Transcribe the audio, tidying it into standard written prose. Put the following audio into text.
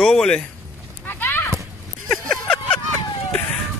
¡Óvole!